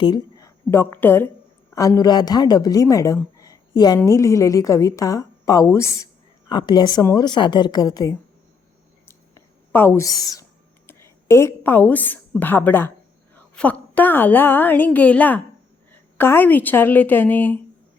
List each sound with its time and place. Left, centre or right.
0.0 s a woman's voice: centre
9.0 s a sound: centre
10.8 s a woman's voice: centre